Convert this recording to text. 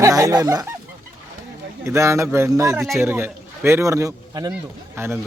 ലൈവല്ല. ഇതാണ് പെണ്ണ്, ഇത് ചെറുകൻ. പേര് പറഞ്ഞു? അനന്തു. അനന്തു.